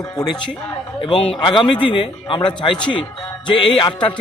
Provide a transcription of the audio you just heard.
করেছি এবং আগামী দিনে আমরা চাইছি যে এই 8টা।